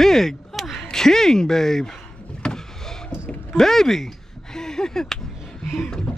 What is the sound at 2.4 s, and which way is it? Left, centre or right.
Vehicle, left.